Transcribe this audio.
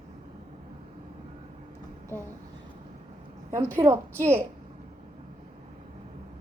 네. 연필 없지?